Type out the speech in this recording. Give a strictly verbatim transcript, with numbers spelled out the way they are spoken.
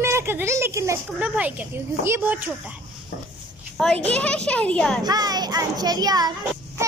मेरा कज़न है, लेकिन मैं इसको अपना भाई कहती हूँ क्योंकि ये बहुत छोटा है। और ये है Shahryar. Hi, I am Shahryar.